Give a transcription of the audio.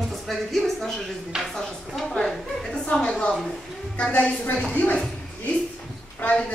Что справедливость в нашей жизни, как Саша сказал правильно, это самое главное. Когда есть справедливость, есть правильное.